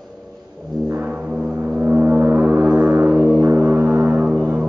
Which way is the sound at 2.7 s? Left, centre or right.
Centre.